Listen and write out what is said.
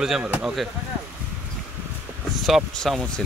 Maroon, okay. Soft সামু।